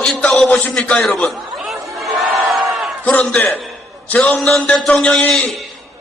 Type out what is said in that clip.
있다고 보십니까, 여러분? 그런데 죄 없는 대통령이